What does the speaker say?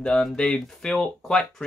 They feel quite